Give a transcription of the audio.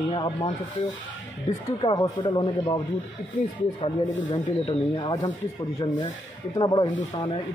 है। आप मान सकते हो डिस्ट्रिक्ट का हॉस्पिटल होने के बावजूद इतनी स्पेस खाली है, लेकिन वेंटिलेटर नहीं है। आज हम किस पोजीशन में हैं? इतना बड़ा हिंदुस्तान है।